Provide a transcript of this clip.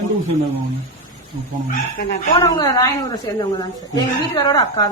எந்த ஊர் சேர்ந்தவங்க அவங்க? போனவங்க? போனவங்க ராயனூரை சேர்ந்தவங்க தான் சார். எங்க வீட்டுக்காரோட அக்கா.